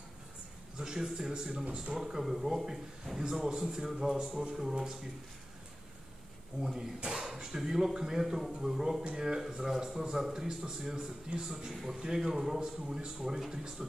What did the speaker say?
Za 6,7% v Evropi in za 8,2% v Evropski uniji. Število kmetov v Evropi je zraslo za 370 tisoč, od tega v Evropski uniji skoraj 300.